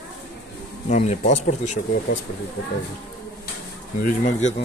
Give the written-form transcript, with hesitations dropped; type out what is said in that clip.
На мне паспорт еще, куда паспорт тут показывать? Ну, видимо, где-то.